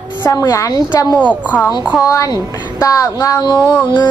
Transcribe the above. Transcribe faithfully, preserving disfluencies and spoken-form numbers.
เสมือนจมูกของคน ตอบงองู